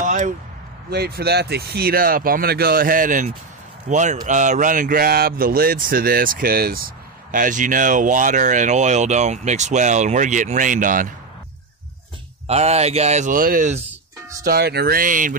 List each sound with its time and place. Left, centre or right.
0.0 s a sound: right
0.8 s speech: right
12.4 s speech: right